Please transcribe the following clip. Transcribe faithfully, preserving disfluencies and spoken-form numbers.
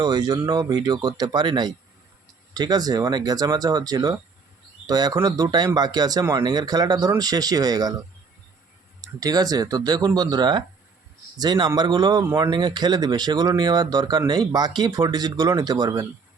ওই জন্য ভিডিও করতে পারি নাই, ঠিক আছে? অনেক গেঁচামেচা হচ্ছিল। তো এখনও দু টাইম বাকি আছে, মর্নিংয়ের খেলাটা ধরুন শেষই হয়ে গেল, ঠিক আছে? তো দেখুন বন্ধুরা, যেই নাম্বারগুলো মর্নিংয়ে খেলে দেবে সেগুলো নেওয়ার দরকার নেই, বাকি ফোর ডিজিটগুলো নিতে পারবেন।